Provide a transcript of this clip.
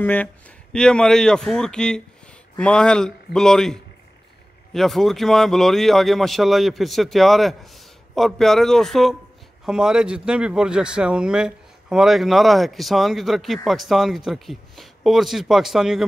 में ये हमारे याफूर की माँ है बलौरी, याफूर की माँ है बलौरी। आगे माशाल्लाह ये फिर से तैयार है। और प्यारे दोस्तों, हमारे जितने भी प्रोजेक्ट्स हैं उनमें हमारा एक नारा है, किसान की तरक्की पाकिस्तान की तरक्की। ओवरसीज़ पाकिस्तानियों के।